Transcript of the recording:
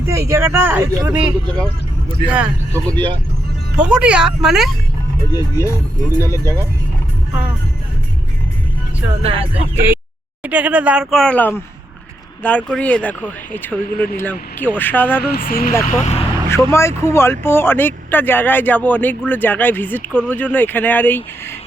এই জায়গাটা একটুখানি। হ্যাঁ, ফকটিয়া মানে ওই যে ইয়ে ইউরিনালের জায়গা। চলো, এটা এখানে দাঁড় করালাম, দাঁড় করিয়ে দেখো এই ছবিগুলো নিলাম। কি অসাধারণ সিন দেখো। সময় খুব অল্প, অনেকটা জায়গায় যাব, অনেকগুলো জায়গায় ভিজিট করবো জন্য এখানে আর এই।